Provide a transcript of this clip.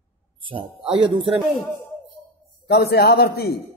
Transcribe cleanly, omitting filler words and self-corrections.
अच्छा, आइए दूसरे में। कब से आ भर्ती?